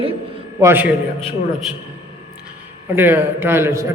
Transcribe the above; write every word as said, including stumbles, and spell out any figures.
Wash area చూడొచ్చు, అంటే toilets.